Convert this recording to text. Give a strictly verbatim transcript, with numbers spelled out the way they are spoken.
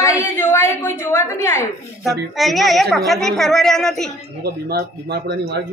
જોવાય કોઈ જોવા તો નહીં આવ્યું. અહીંયા એક વખત બી ફરવા રહ્યા નથી. બીમાર બીમાર પડવાની.